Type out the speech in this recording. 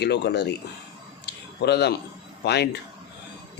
Kilo calorie. புரதம் 0.